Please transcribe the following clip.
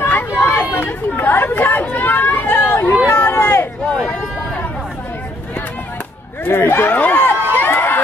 You got it! There you go.